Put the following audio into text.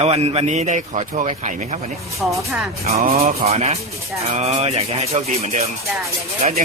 แล้ววันนี้ได้ขอโชคไอ้ไข่ไหมครับวันนี้ ขอค่ะ อ๋อขอนะ จ้ะ อ๋ออยากจะให้โชคดีเหมือนเดิม จ้ะอยากจะ แล้วยัง